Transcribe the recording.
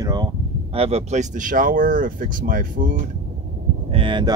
I have a place to shower, I fix my food, and